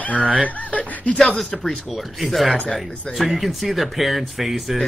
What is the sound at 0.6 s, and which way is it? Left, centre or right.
Speech, left.